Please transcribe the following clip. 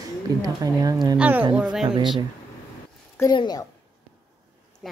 बेनि थाखायनो आङो नै दानो फुखाबाय आरो। गोदोनायाव।